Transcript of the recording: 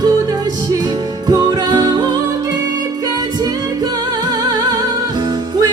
또다시 돌아오기까지가.